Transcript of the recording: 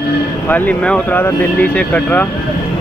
Finally मैं उतरा था दिल्ली से कटरा।